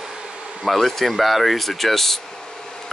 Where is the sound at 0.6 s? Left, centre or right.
Centre.